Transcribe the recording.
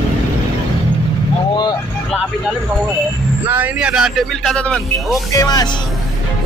Oh, Nah, ini ada Adek Milda teman-teman. Oke, Mas.